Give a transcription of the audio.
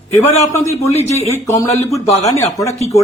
এবারে আপনাদের বলি যে এই কমলা লেবুর বাগানে আপনারা কি করে